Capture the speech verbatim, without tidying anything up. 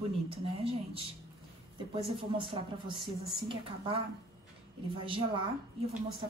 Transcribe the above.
Bonito, né, gente? Depois eu vou mostrar pra vocês assim que acabar, ele vai gelar e eu vou mostrar.